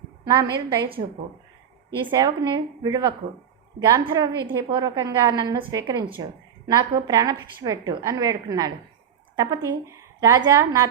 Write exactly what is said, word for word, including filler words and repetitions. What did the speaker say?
నా మీద దయచూపు. ఈ సేవకుని విడువకు. గాంధర్వ విధి పూర్వకంగా నన్ను స్వీకరించు. నాకు ప్రాణభిక్ష పెట్టు అని వేడుకున్నాడు. తపతి, రాజా, నా